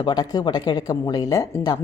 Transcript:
வடக்கு வடகிழக்கு மூலையில் இந்த.